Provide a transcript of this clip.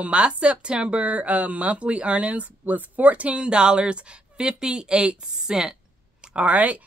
My September monthly earnings was $14.58. All right.